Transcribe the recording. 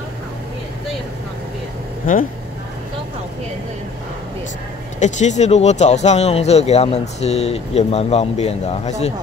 烤片这也很方便。嗯？烧烤片这也很方便。欸，其实如果早上用这个给他们吃也蛮方便的啊，还是。